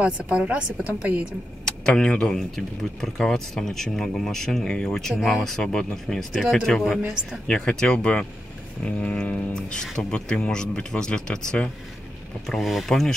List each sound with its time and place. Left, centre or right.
0.0 s speech: centre
1.9 s speech: centre
12.4 s speech: centre